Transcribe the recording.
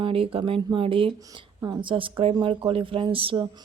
ಮಾಡಿ, ಕಮೆಂಟ್ ಮಾಡಿ, ಸಬ್ಸ್ಕ್ರೈಬ್ ಮಾಡ್ಕೊಳ್ಳಿ ಫ್ರೆಂಡ್ಸ್.